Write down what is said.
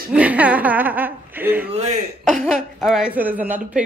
It's lit. All right, so there's another paper.